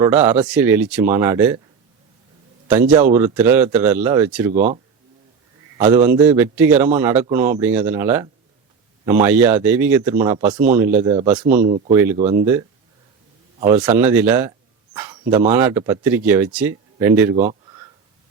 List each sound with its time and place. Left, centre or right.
0.0 s speech: centre
2.6 s speech: centre
4.5 s speech: right
5.7 s speech: centre
11.6 s speech: right
13.7 s speech: centre
14.9 s a sound: centre
15.3 s speech: centre